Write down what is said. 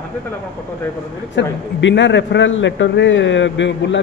ତାହେଲେ ଆପଣ କଟକ ଯାଇପାରନ୍ତି ବୋଲି ସାର୍, କୁହାହେଇଛି। ବିନା ରେଫରାଲ ଲେଟରରେ ବୁଲା।